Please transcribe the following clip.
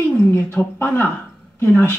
Fingertopparna, dina.